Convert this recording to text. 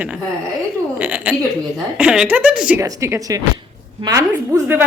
না। হ্যাঁ, একটু ডিবেট হয়ে যায়। এটা তো ঠিক আছে, ঠিক আছে, মানুষ বুঝতে।